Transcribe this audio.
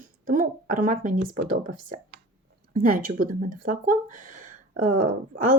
Тому аромат мені сподобався. Не знаю, чи буде в мене флакон, але.